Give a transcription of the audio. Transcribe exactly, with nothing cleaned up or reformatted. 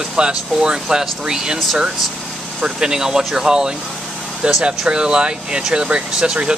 With class four and class three inserts for depending on what you're hauling. It does have trailer light and trailer brake accessory hook.